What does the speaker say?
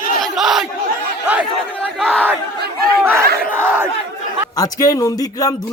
আজকে নন্দীগ্রাম 2।